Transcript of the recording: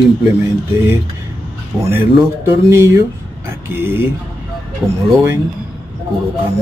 Simplemente es poner los tornillos aquí, como lo ven, colocamos.